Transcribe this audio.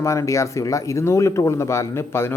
DRC ഉള്ള 200 litre കൊള്ളുന്ന ബാരലിന് 11.